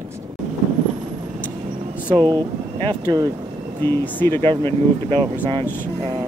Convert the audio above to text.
So after the seat of government moved to Belo Horizonte,